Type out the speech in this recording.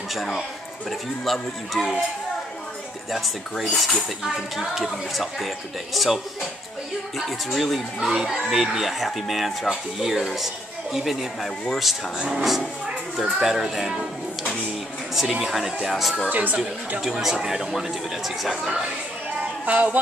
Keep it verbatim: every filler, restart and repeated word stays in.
In general. But if you love what you do, th- that's the greatest gift that you can keep giving yourself day after day. So it, it's really made, made me a happy man throughout the years. Even in my worst times, they're better than me sitting behind a desk or, or do, Doing something you don't like. doing something I don't want to do. That's exactly right. Uh,